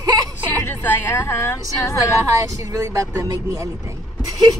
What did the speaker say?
She was just like, uh-huh. She was like, uh-huh. She's really about to make me anything.